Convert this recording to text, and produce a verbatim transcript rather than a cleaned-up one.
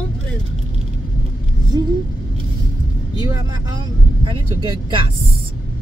Umbrella. You are my um. I need to get gas.